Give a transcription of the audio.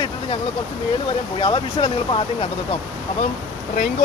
ഇട്ടിട്ട് ഞങ്ങൾ കുറച്ച് മേല് വരെ പോയി. അതാ വിഷയം നിങ്ങളിപ്പോൾ ആദ്യം കണ്ടത് കേട്ടോ. അപ്പം റെയിൻ.